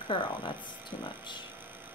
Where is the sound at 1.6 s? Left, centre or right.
Right.